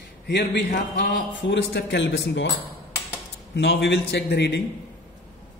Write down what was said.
Here we have a 4-step calibration block. Now we will check the reading.